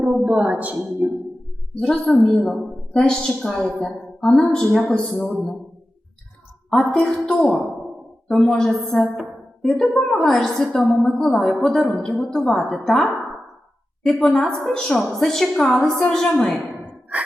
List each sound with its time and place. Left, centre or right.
0.0 s a woman's voice: centre
1.7 s a woman's voice: centre
7.0 s a woman's voice: centre